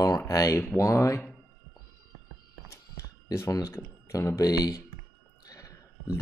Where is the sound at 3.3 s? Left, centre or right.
Left.